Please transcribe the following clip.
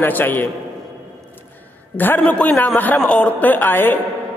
चाहिए। घर में कोई नामहरम औरत आए।